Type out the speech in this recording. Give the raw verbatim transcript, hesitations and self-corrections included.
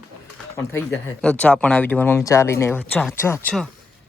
પણ થઈ જાય. તો ચા પણ આવી ગયો. મારી મમ્મી ચા લઈને આવ્યા. ચા, ચા, ચા.